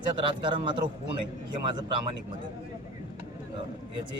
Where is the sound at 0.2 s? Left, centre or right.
Centre.